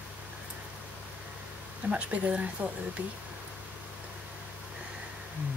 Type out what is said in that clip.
They're much bigger than I thought they would be.